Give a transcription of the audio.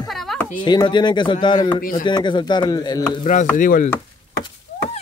Sí, no tienen que soltar el brazo, digo el...